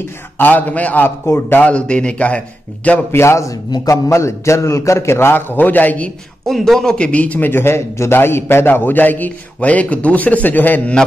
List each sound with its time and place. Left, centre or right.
0.4 s speech: left
1.0 s a man's voice: left
1.6 s speech: left
3.1 s a man's voice: left
6.4 s speech: centre; by 11.0 s left